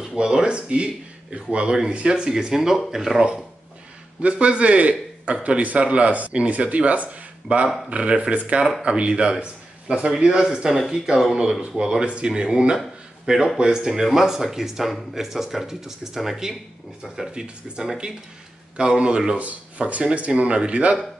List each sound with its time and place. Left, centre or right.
0.1 s speech: centre
4.2 s a man's voice: right